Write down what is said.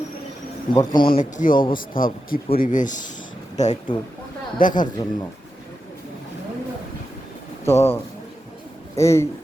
বর্তমানে কি অবস্থা, কি পরিবেশটা একটু দেখার জন্য। তো এই।